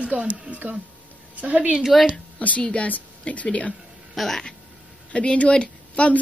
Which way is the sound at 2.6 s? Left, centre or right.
Left.